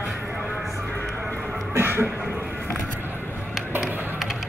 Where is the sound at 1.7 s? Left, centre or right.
Right.